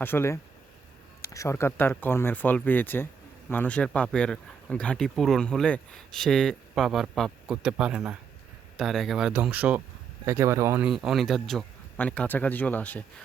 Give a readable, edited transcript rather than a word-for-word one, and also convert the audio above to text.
আসলে সরকার তার কর্মের ফল পেয়েছে। মানুষের পাপের ঘাঁটি পূরণ হলে সে পাপ আর পাপ করতে পারে না, তার একেবারে ধ্বংস, একেবারে অনিবার্য, মানে কাছাকাছি চলে আসে।